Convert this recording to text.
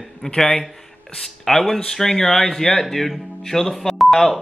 Okay? I wouldn't strain your eyes yet, dude. Chill the f out.